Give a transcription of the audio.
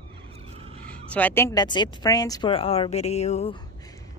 So I think that's it, friends, for our video.